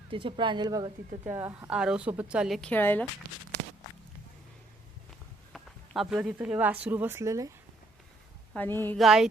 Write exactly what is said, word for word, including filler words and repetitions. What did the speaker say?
तिथे प्रांजल बघा तिथं त्या आरवसोबत चालले खेळायला. आपलं तिथं हे वासरू बसलेलं आहे आणि गाय.